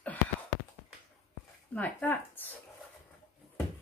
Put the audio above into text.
Like that.